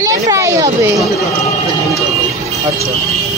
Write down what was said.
Fry হবে। আচ্ছা।